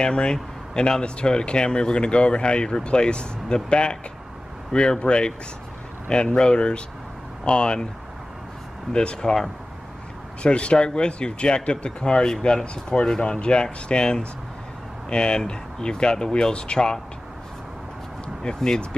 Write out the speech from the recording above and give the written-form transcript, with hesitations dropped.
Camry, and on this Toyota Camry we're going to go over how you replace the back rear brakes and rotors on this car. So to start with, you've jacked up the car, you've got it supported on jack stands, and you've got the wheels chocked if needs be.